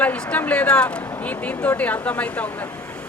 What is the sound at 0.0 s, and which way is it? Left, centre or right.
A man's voice, centre.